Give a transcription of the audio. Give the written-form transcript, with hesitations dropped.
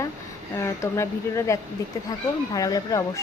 তোমরা ভিডিওটা দেখতে থাকো, ভালো লাগলে পরে অবশ্যই।